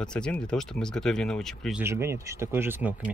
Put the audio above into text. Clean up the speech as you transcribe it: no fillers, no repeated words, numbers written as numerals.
21 для того, чтобы мы изготовили новый чип-ключ зажигания, точно такой же с кнопками.